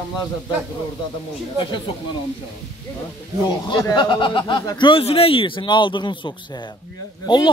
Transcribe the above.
Adamlar da orada adam olmuyor. Qəşəng soklar almışam. Yox. Gözünə yeyirsin aldığın sok sən. Allah.